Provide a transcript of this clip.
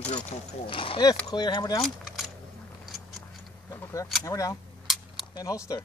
044. If clear, hammer down. Yep, we're clear. Hammer down. And holster.